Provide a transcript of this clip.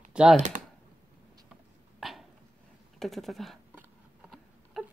자, 딱딱딱딱.